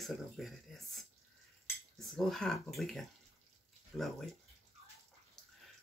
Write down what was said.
A little bit of this. It's a little hot, but we can blow it.